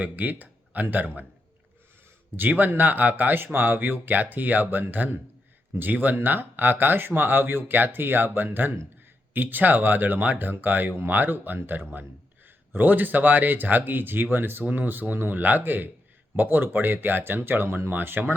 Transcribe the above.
ગીત અંતર્મન. જીવનના આકાશમાં આવ્યું ક્યાંથી આ બંધન, જીવનના આકાશમાં આવ્યું ક્યાંથી આ બંધન, ઈચ્છા વાદળમાં ઢંકાયું મારું અંતર્મન. રોજ સવારે જાગી જીવન સૂનું સૂનું લાગે, બપોર પડે ત્યાં ચંચળ મનમાં શમણા.